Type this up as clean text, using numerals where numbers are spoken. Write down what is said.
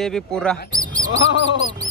ये भी पूरा।